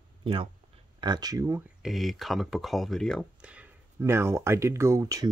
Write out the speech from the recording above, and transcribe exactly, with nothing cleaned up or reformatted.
you know, at you a comic book haul video. Now, I did go to